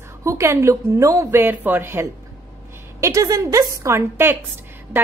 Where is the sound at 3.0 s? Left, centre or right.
Right.